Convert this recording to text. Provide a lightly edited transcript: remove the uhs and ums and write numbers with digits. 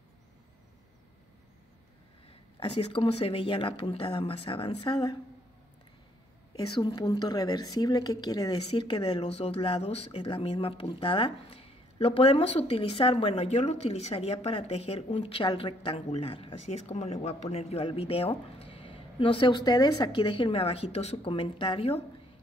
Así es como se veía la puntada más avanzada. Es un punto reversible, que quiere decir que de los dos lados es la misma puntada. Lo podemos utilizar, bueno, yo lo utilizaría para tejer un chal rectangular. Así es como le voy a poner yo al video. No sé ustedes, aquí déjenme abajito su comentario.